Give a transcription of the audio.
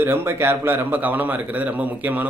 ரொம்ப கேர்ஃபுல்லாக ரொம்ப கவனமாக இருக்கிறது ரொம்ப முக்கியமான.